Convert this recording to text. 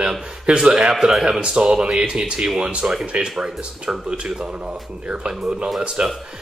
Here's the app that I have installed on the AT&T one, so I can change brightness and turn Bluetooth on and off and airplane mode and all that stuff.